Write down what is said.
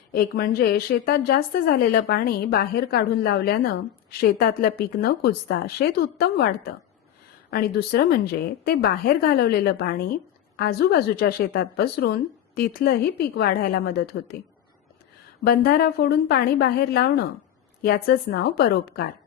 एक म्हणजे शेतात जास्त झालेलं पाणी बाहेर काढून लावल्यानं शेतातलं पीक न कुजता शेत उत्तम वाढतं आणि दुसरं म्हणजे ते बाहेर घालवलेलं पाणी आजूबाजूच्या शेतात पसरून तिथलंही पीक वाढायला मदत होते. बंधारा फोडून पाणी बाहेर लावणं याचंच नाव परोपकार.